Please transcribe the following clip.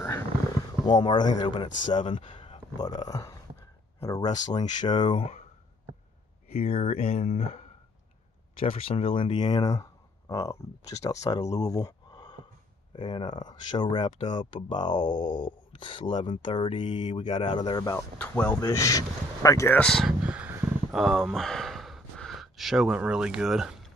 Walmart, I think they open at 7, but at a wrestling show here in Jeffersonville, Indiana, just outside of Louisville. And show wrapped up about 11:30. We got out of there about 12-ish, I guess. Show went really good.